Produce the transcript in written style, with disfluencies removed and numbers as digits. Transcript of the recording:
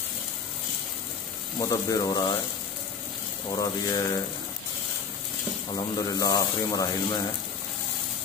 मुदब्बिर हो रहा है और अब ये अल्हम्दुलिल्लाह आखिरी मराहिल में है।